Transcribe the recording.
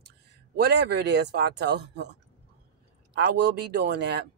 Whatever it is for October, I will be doing that.